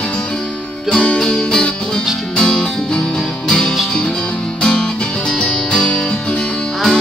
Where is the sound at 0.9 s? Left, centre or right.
Centre.